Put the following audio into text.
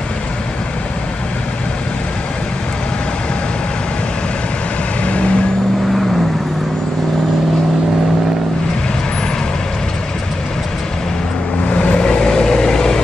(no speech)